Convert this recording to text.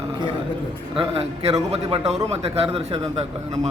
K Raghupati Bhat ಅವರು ಮತ್ತು ಕಾರ್ಯದರ್ಶಿ ಆದಂಥ ನಮ್ಮ.